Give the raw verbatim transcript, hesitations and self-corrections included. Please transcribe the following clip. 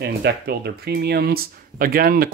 and deck builder premiums. Again, the